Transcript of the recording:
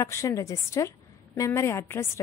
Instruction register, memory address.